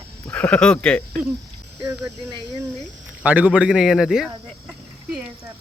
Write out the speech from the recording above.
Okay. ఇది కొద్ది నెయ్యి ఉంది. అడుగు పొడుగు నెయ్యి అనేది. అదే.